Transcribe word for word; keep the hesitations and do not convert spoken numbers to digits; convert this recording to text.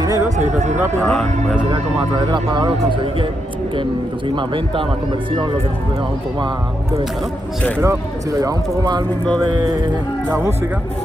Dinero, se dice así rápido, ¿no? Ah, bueno. Sería como a través de las palabras conseguir que, que conseguir más venta, más conversión, lo que nosotros llamamos un poco más de venta, ¿no? Sí. Pero si lo llevamos un poco más al mundo de, de la música,